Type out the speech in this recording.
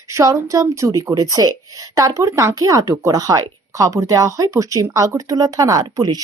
সরঞ্জাম চুরি করেছে। তারপর তাকে আটক করা হয়। খবর দেওয়া হয় পশ্চিম আগরতলা থানার পুলিশ।